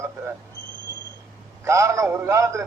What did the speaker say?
நடத்துறேன். காரணம், ஒரு காலத்துல.